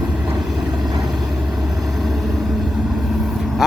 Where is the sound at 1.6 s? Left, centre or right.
Centre.